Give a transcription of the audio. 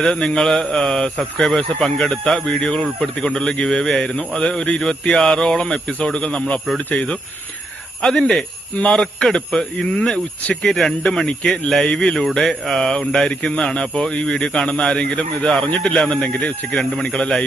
നിങ്ങൾ സബ്സ്ക്രൈബേഴ്സ് പങ്കെടുത്ത വീഡിയോകൾ ഉൾപ്പെടുത്തിക്കൊണ്ടുള്ള ഗിവ് അവേ ആയിരുന്നു. അത് ഒരു 26ഓളം എപ്പിസോഡുകൾ നമ്മൾ അപ്ലോഡ് ചെയ്തു. അതിന്റെ നറുക്കെടുപ്പ് ഇന്ന് ഉച്ചയ്ക്ക് 2 മണിക്ക് ലൈവിലൂടെ ഉണ്ടായിരിക്കുന്നതാണ്. അപ്പോൾ ഈ വീഡിയോ കാണുന്ന ആരെങ്കിലും ഇത് അറിഞ്ഞിട്ടില്ല എന്നുണ്ടെങ്കിൽ ഉച്ചയ്ക്ക് 2 മണിക്കുള്ള ലൈവ്.